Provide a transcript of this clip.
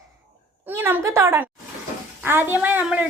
ഇനി നമുക്ക് തുടങ്ങാം. ആദ്യമായി നമ്മൾ